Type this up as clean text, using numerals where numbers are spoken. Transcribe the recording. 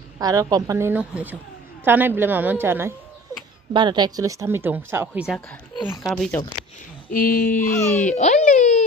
Aro company no hinwi sao. Chanai bile mamon chanai. 12ta 41 tamwi tongo, sa okhuijak kha. Kabui tong. I, oli.